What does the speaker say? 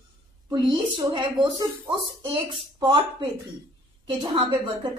Police जो है वो सिर्फ उस एक स्पॉट पे थी कि जहां पे वर्कर।